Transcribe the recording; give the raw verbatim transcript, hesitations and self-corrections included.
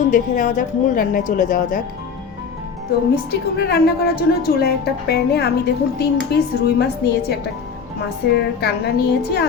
দেখে নেওয়া যাক, মূল রান্নায় চলে যাওয়া যাক। তো মিষ্টি কুমড়া রান্না করার জন্য চুলায় একটা প্যানে আমি দেখুন তিন পিস রুই মাছ নিয়েছি, একটা মাছের কান্না নিয়েছি। আর